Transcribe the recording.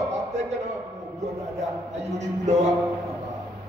Bá tẹ́gbẹ́ náà kò bí ọ dáadáa, ayé orí ibú lọ wá.